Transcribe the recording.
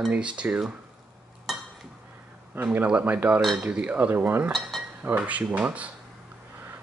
On these two. I'm going to let my daughter do the other one, however she wants.